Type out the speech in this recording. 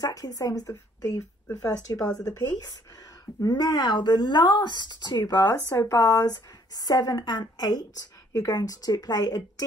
Exactly the same as the first two bars of the piece. Now the last two bars, so bars 7 and 8, you're going to play a D.